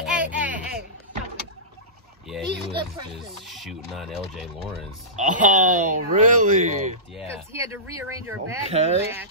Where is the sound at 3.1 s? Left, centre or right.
Centre.